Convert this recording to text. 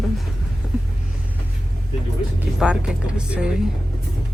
Такі парки красиві.